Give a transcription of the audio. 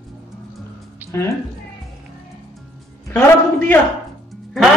हैं? सारा फूक दिया। हाँ।